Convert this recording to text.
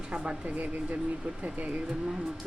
সাভার থাকে, এক একজন মিরপুর থাকে, এক একজন মোহাম্মদপুর।